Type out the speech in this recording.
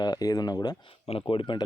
ఏదున్నా కూడా మన కోడిపెంట.